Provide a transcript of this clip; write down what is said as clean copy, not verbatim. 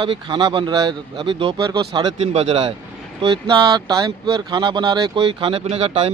अभी खाना बन रहा है, अभी दोपहर को 3:30 बज रहा है, तो इतना टाइम पर खाना बना रहे, कोई खाने पीने का टाइम।